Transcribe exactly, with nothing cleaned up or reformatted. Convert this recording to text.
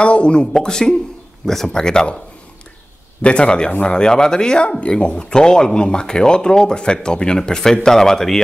Un unboxing desempaquetado de esta radial, una radial batería, bien, os gustó, algunos más que otros, perfecto, opiniones perfectas, la batería.